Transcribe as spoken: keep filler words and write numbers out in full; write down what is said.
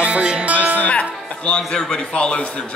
You listen, as long as everybody follows their job.